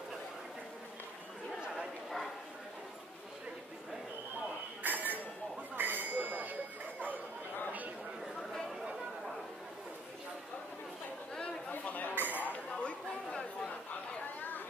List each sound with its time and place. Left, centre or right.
4.8 s clink: right
5.8 s a sound: right
8.4 s chatter: centre
11.7 s chatter: left
12.2 s a sound: right
12.4 s clink: left